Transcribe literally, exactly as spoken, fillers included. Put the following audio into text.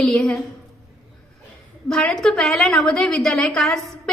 लिए है। भारत का पहला नवोदय विद्यालय कहाँ?